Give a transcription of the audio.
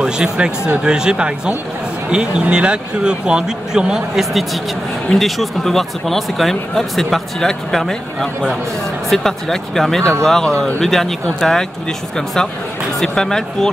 G-Flex de LG par exemple, et il n'est là que pour un but purement esthétique. Une des choses qu'on peut voir cependant, c'est quand même hop, cette partie-là qui permet, voilà, cette partie-là qui permet d'avoir le dernier contact ou des choses comme ça. Et c'est pas mal pour